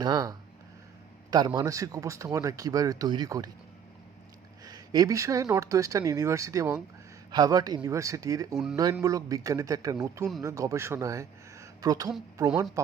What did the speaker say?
না, তার মানসিক উপস্থাপনা কীভাবে তৈরি করি। এ বিষয়ে north western university এবং হার্ভার্ড ইউনিভার্সিটির উন্নয়নমূলক বিজ্ঞানীদের একটা নতুন গবেষণায় প্রথম প্রমাণ।